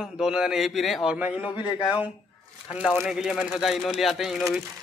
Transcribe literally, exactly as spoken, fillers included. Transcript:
दोनों जने यही पी रहे हैं। और मैं इनो भी लेकर आया हूँ ठंडा होने के लिए, मैंने सोचा इनो ले आते हैं, इनो भी।